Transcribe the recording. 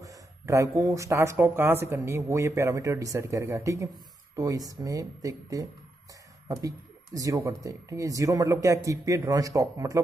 Drive को start stop कहाँ से करनी है वो ये पैरामीटर डिसाइड करेगा, ठीक है। तो इसमें देखते अभी ज़ीरो करते हैं, ठीक है। ज़ीरो मतलब क्या, keypad run stop, मतलब।